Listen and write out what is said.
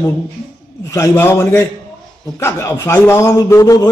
साईं बाबा बन गए। तो क्या अब साईं बाबा में दो दो।